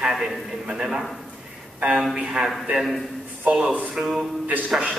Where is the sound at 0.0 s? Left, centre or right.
Centre.